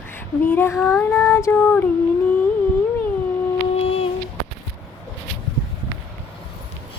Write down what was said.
విరహాల జోడి నీవే.